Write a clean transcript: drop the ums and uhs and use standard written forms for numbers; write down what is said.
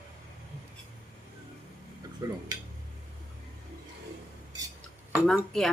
Excellent. Si Monkey.